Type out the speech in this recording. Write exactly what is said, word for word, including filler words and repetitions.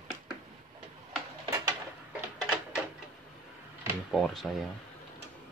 Ini power saya.